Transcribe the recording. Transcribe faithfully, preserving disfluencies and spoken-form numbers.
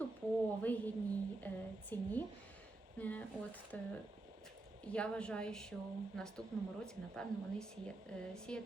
По вигідній ціні. От, я вважаю, що в наступному році, напевно, вони сіятимуть.